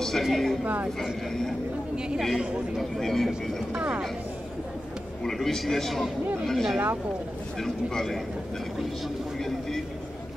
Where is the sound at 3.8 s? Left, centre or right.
Right.